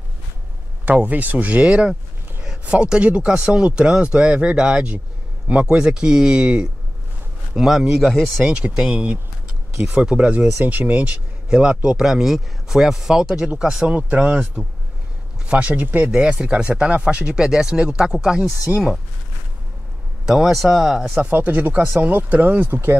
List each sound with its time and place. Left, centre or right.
0.8 s speech: right; by 8.3 s centre
8.5 s speech: centre
11.4 s speech: centre
15.4 s speech: right
16.1 s speech: centre
20.2 s speech: centre
21.3 s speech: right